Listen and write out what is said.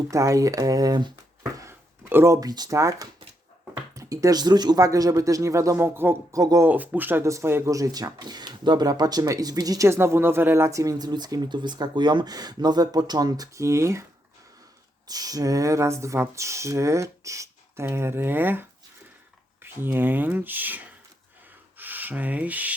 Tutaj robić, tak? I też zwróć uwagę, żeby też nie wiadomo kogo wpuszczać do swojego życia. Dobra, patrzymy. I widzicie, znowu nowe relacje międzyludzkie mi tu wyskakują. Nowe początki. 3, raz, dwa, trzy, cztery, pięć, sześć.